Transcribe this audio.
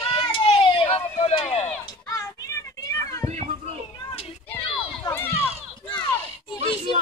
¡Vamos, Colo!